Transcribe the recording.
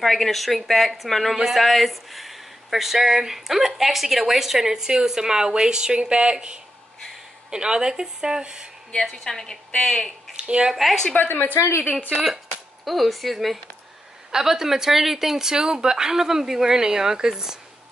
Probably gonna shrink back to my normal size for sure. I'm gonna actually get a waist trainer too, so my waist shrink back and all that good stuff. Yes, we're trying to get thick. Yep, I actually bought the maternity thing too. Ooh, excuse me. I bought the maternity thing too, but I don't know if I'm gonna be wearing it, y'all, because